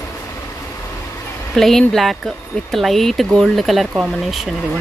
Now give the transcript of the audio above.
Plain black with light gold colour combination. ఇది.